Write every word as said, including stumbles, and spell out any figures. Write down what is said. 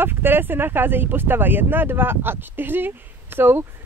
V které se nacházejí postava jedna, dva a čtyři, jsou.